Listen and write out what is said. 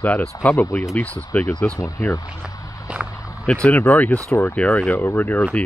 That is probably at least as big as this one here. It's in a very historic area over near the